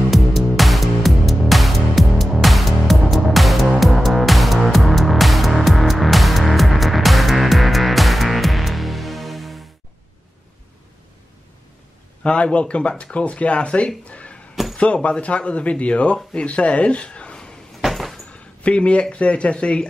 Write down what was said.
Hi, welcome back to Coulsky RC. So, by the title of the video, it says Fimi X8 SE